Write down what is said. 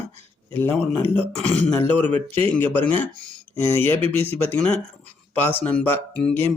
எல்லாம் ஒரு நல்ல நல்ல ஒரு வெற்றி. இங்கே பாருங்கள், ஏபிபிசி பார்த்தீங்கன்னா பாஸ் நண்பா. இங்கேயும்.